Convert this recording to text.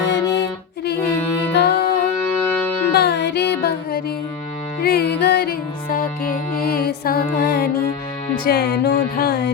রে রে গা, বারে বারে রে গা রে সা কে সানি যেন।